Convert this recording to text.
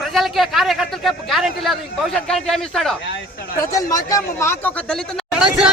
ప్రజలకే కార్యకర్తలకే గ్యారంటీ లేదు, భవిష్యత్ గ్యారంటీ ఏమి ఇస్తాడు? ప్రజలు మాకు ఒక దళిత.